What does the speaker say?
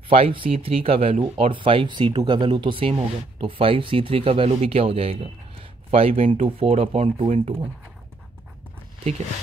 5C3 का value और 5C2 का वैल्यू तो सेम होगा, तो 5C3 का वैल्यू भी क्या हो जाएगा, 5 into 4 upon 2 into 1, ठीक है।